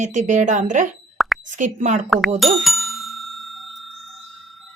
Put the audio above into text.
ಮೇಥಿ ಬೇಡ ಅಂದರೆ ಸ್ಕಿಪ್ ಮಾಡ್ಕೋಬೋದು.